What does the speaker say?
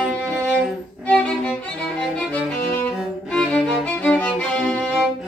(no speech)